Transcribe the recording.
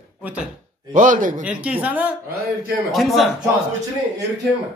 O'tir. Bo'ldi. Erkaksan-a? Ha, erkakman. Kimsan? Hozir o'chiring, erkakman.